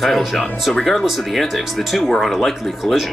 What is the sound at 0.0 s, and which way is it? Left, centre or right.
Speech, centre.